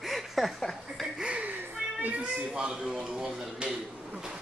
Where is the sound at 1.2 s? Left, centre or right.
Right.